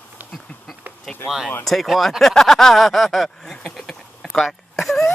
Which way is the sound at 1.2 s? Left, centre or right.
Centre.